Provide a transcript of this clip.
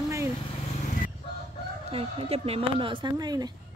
Nay này. Đây, cái chụp này mới nở sáng nay này.